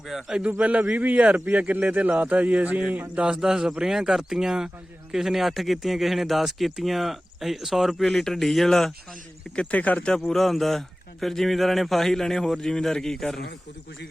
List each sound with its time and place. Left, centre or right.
0.1 s speech: centre
0.6 s a man's voice: right
3.3 s speech: centre
8.0 s speech: centre
9.7 s speech: left
10.2 s speech: centre